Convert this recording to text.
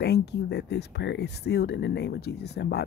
Thank you that this prayer is sealed in the name of Jesus and by